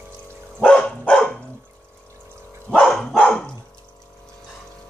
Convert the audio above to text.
(no speech)